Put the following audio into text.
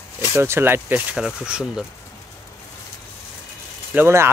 এটা হচ্ছে light paste colour, খুব সুন্দর। এটা মনে হয়।